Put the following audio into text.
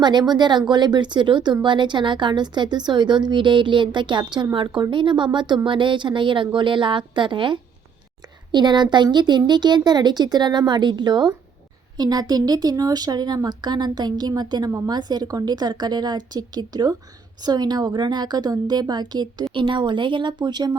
ಮನೆ ಮುಂದೆ ರಂಗೋಲಿ ಬಿಡಿಸಿದ್ರು, ತುಂಬಾ ಚೆನ್ನಾಗಿ ಕಾಣಿಸ್ತಾ ಇತ್ತು. ಸೊ ಇದೊಂದು ವಿಡಿಯೋ ಇರಲಿ ಅಂತ ಕ್ಯಾಪ್ಚರ್ ಮಾಡಿಕೊಂಡು. ನಮ್ಮಮ್ಮ ತುಂಬಾ ಚೆನ್ನಾಗಿ ರಂಗೋಲಿ ಎಲ್ಲ ಹಾಕ್ತಾರೆ. ಇನ್ನು ನನ್ನ ತಂಗಿ ತಿಂಡಿಗೆ ಅಂತ ರೆಡಿ ಚಿತ್ರಾನ್ನ ಮಾಡಿದ್ಲು. ಇನ್ನು ತಿಂಡಿ ತಿನ್ನೋಷ್ಟರಲ್ಲಿ ನಮ್ಮ ಅಕ್ಕ, ನನ್ನ ತಂಗಿ ಮತ್ತು ನಮ್ಮಮ್ಮ ಸೇರಿಕೊಂಡು ತರಕಾರಿ ಎಲ್ಲ ಹಚ್ಚಿಕ್ಕಿದ್ರು. ಸೊ ಇನ್ನು ಒಗ್ಗರಣೆ ಹಾಕೋದು ಒಂದೇ ಬಾಕಿ ಇತ್ತು. ಇನ್ನು ಒಲೆಗೆಲ್ಲ ಪೂಜೆ.